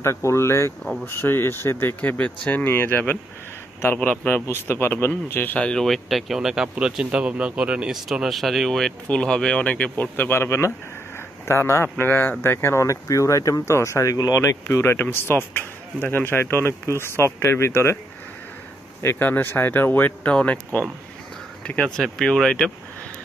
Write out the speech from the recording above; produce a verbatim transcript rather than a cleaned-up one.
করলে অবশ্যই এসে দেখে বেছে নিয়ে যাবেন, তারপর আপনারা বুঝতে পারবেন যে শাড়ির ওয়েটটা কি। অনেক আপুরা চিন্তা ভাবনা করেন স্টোনের শাড়ি ওয়েট ফুল হবে, অনেকে পরতে পারবে না, তা না। আপনারা দেখেন অনেক পিওর আইটেম তো, শাড়িগুলো অনেক pure item, soft. দেখেন শাড়িটা অনেক পিওর সফটের ভিতরে, এখানে শাড়িটার ওয়েটটা অনেক কম, ঠিক আছে, পিওর আইটেম।